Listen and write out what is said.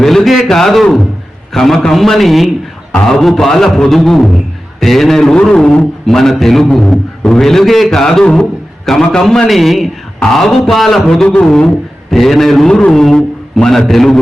వెలుగే కాదు కమకమ్మని ఆవు పాల పొదుగు, తేనెలూరు మన తెలుగు. వెలుగే కాదు కమకమ్మని ఆవు పాల పొదుగు, తేనెలూరు మన తెలుగు.